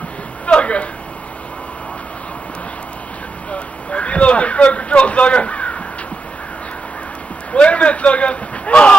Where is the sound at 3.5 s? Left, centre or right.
Left.